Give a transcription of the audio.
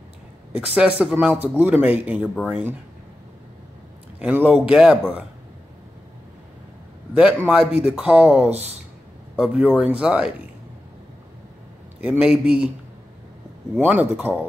Excessive amounts of glutamate in your brain and low GABA, that might be the cause of your anxiety. It may be one of the causes.